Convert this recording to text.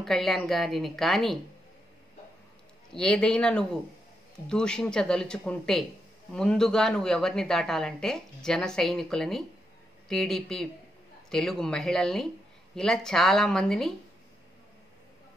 కళ్యాణ్ గారిని కానీ ఏదైనా నువ్వు దూషించదలుచుకుంటే ముందుగా నువ్వు ఎవరిని దాటాలంటే జన సైనికులని, టీడీపీ తెలుగు మహిళల్ని, ఇలా చాలామందిని.